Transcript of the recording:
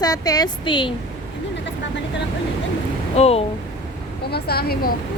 Sa testing. Ano na, tapos babalik ka lang ulit. Ganun. Oh. Pamasahe mo.